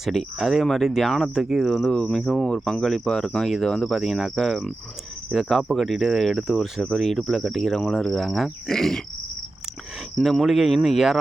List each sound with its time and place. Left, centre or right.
0.0 s speech: centre
1.9 s speech: centre
2.1 s speech: centre
2.4 s speech: centre
2.8 s speech: centre
10.2 s speech: centre